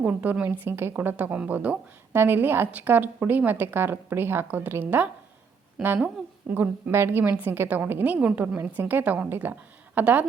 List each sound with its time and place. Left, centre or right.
0.0 s a woman's voice: right